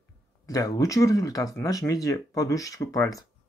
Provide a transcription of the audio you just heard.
Для лучших результатов нажмите подушечку пальцев.